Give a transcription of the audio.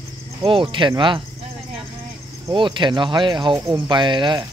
โอ้แถนวะ โอ้แถนเราให้เขาอมไปแล้ว